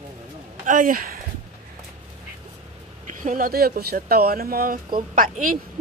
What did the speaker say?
Ây da. Nó tới giờ cũng sợ tàu nó mà cũng bảy.